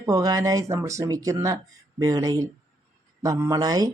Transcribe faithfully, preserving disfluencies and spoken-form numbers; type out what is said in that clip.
പോകാനായി നമ്മൾ ശ്രമിക്കുന്ന വേളയിൽ നമ്മളായി.